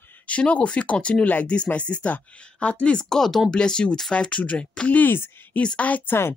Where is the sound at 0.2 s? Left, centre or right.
Left.